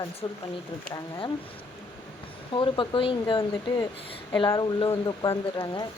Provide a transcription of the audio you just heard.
Console பண்ணிகிட்ருக்குறாங்க. ஒரு பக்கம் இங்கே வந்துட்டு எல்லோரும் உள்ளே வந்து உட்காந்துடுறாங்க.